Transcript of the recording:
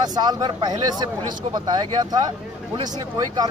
साल भर पहले से पुलिस को बताया गया था, पुलिस ने कोई।